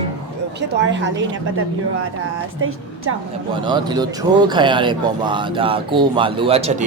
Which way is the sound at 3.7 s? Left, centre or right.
Centre.